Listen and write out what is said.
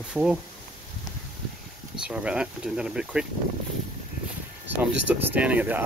Before. Sorry about that, I did that a bit quick. So I'm just standing at the